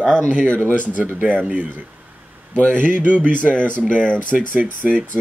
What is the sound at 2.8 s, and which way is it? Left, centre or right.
Speech, right.